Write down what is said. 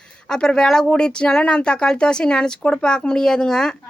அப்புறம் விலை கூடிடுச்சுனால நம்ம தக்காளி தோசையை நினச்சி கூட பார்க்க முடியாதுங்க.